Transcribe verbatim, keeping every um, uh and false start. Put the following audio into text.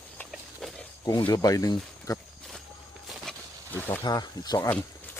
กรงเหลือใบหนึ่งกับ เหลือฝาผ้าอีกสองอัน